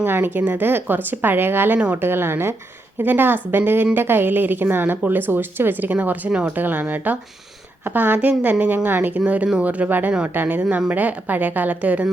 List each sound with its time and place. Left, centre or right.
0.0 s a woman's voice: right
3.0 s a woman's voice: right
9.1 s a woman's voice: right
10.6 s a woman's voice: right